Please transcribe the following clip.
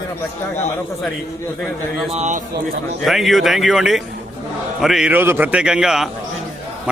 ప్రత్యేకంగా మరొకసారి కృతజ్ఞతలు తెలియజేస్తూ ముగిస్తున్నాను. Thank you, thank you అండి. మరి ఈరోజు ప్రత్యేకంగా.